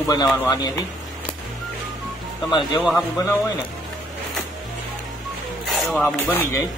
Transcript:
બનાવવાનું આની. તમારે જેવો હાબુ બનાવવો હોય ને એવો હાબુ બની જાય.